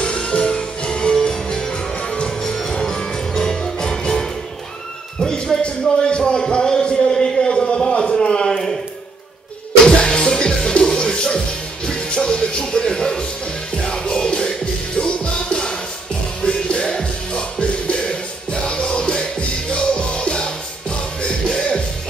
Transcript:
Please make some noise for our Coyote Ugly girls on the bar tonight. Looking at the roof of the church, preacher telling the truth and it hurts. Y'all gonna make me lose my mind. Up in here, up in here. Y'all gonna make me go all out. Up in here.